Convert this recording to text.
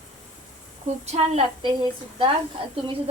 खूप छान लागते हे सुद्धा. तुम्ही सुद्धा.